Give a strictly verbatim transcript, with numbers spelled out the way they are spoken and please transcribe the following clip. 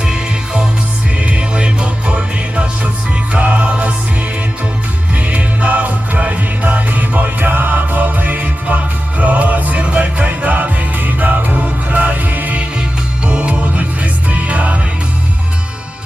Тихо схилимо коліна, щоб всміхала світу вільна Україна, і моя молитва розірве кайдани, і на Україні будуть християни.